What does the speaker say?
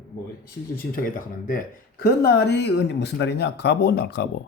뭐 실질 침착했다 하는데 그날이 무슨 날이냐? 갑오날, 갑오.